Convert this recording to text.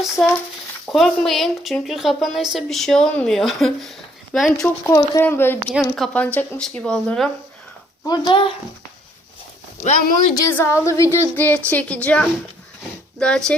Korkmayın çünkü kapanırsa bir şey olmuyor. Ben çok korkarım, böyle bir an kapanacakmış gibi olurum. Burada ben bunu cezalı video diye çekeceğim. Daha.